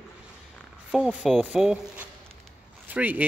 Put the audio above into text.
444 38.